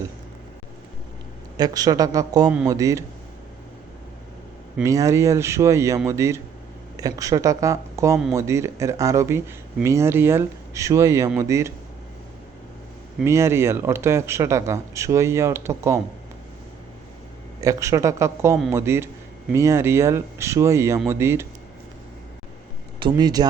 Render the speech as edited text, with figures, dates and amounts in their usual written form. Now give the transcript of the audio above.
100 টাকা কম মুদির। মিয়া রিয়াল শুয়াইয়া মুদির। 100 টাকা কম মুদির এর আরবি মিয়া রিয়াল শুয়াইয়া মুদির। মিয়া রিয়াল অর্থ 100 টাকা, শুয়াইয়া অর্থ কম। 100 টাকা কম মুদির, মিয়া রিয়াল শুয়াইয়া মুদির। তুমি যা।